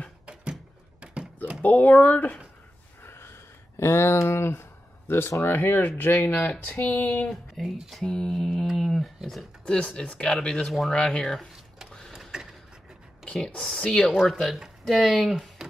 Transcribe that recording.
The board. And this one right here is J19. 18. Is it this? It's got to be this one right here. Can't see it worth a dang.